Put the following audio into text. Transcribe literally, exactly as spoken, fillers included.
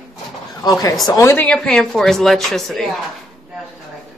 Okay, so only thing you're paying for is electricity. Yeah, just electricity.